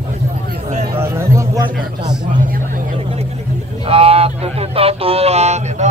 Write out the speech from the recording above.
Tus twg tau tus nim no.